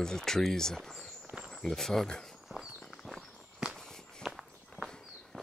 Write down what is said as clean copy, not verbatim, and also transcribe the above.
The trees and the fog.